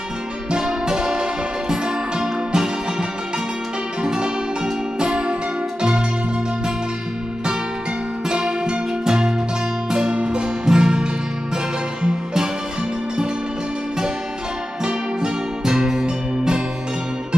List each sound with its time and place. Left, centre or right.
0.6 s music: centre
0.9 s music: right
4.0 s music: right
8.3 s music: right
14.8 s music: right